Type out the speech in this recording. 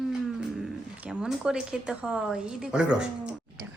কেমন করে খেতে হয় এই দেখুন। অনেক রস।